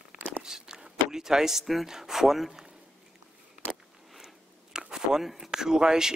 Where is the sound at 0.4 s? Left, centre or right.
Centre.